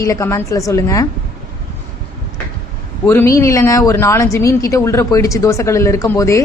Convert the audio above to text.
கீழே கமெண்ட்ஸில் சொல்லுங்கள். ஒரு மீன் இல்லைங்க, ஒரு 4-5 மீன் கிட்ட உள்ள போயிடுச்சு தோசைக்கல்லில் இருக்கும் போதே.